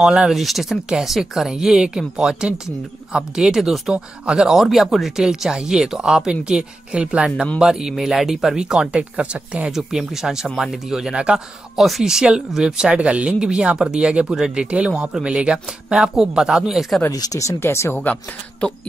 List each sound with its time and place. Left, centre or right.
0.0 s speech: centre
0.3 s speech: centre; by 9.7 s right
9.7 s speech: centre
17.1 s speech: left
17.9 s speech: left
18.6 s speech: centre